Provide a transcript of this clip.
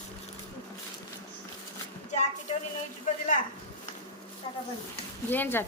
Jacket ನೀನು ಇಟ್ಟು ಬಂದಿಲ್ಲ, ತಗೊಬಂದು. ಏನು ಜಾಕೆಟ್?